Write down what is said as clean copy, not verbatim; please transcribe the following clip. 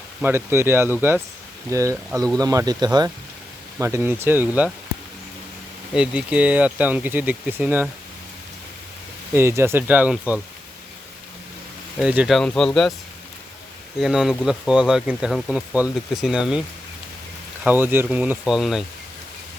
মাটির তৈরি আলু গাছ, যে আলুগুলো মাটিতে হয়, মাটির নিচে ওইগুলা। এইদিকে আর তেমন কিছু দেখতেছি না। এই যে আছে ড্রাগন ফল, এই যে ড্রাগন ফল গাছ, এখানে অনেকগুলো ফল হয়, কিন্তু এখন কোনো ফল দেখতেছি না আমি। খাবো যে এরকম কোনো ফল নাই।